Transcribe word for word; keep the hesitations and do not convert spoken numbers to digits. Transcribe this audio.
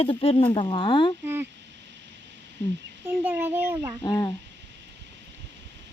துப்பிடணும் தங்கம். ம். இந்த விதையவா? ஆ.